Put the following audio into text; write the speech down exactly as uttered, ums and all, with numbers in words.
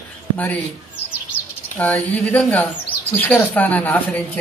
మరి ఈ విధంగా పుష్కర స్థానాన్ని ఆశ్రయించే.